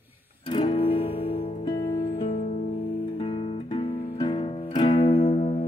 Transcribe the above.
(no speech)